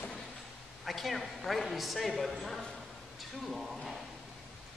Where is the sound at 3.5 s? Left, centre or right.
Centre.